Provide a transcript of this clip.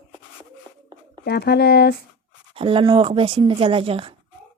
Yaparız. Hele o şimdi gelecek.